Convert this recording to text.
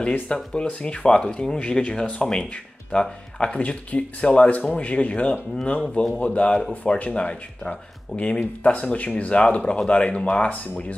Lista pelo seguinte fato, ele tem 1 GB de RAM somente, tá? Acredito que celulares com 1 GB de RAM não vão rodar o Fortnite, tá? O game está sendo otimizado para rodar aí no máximo de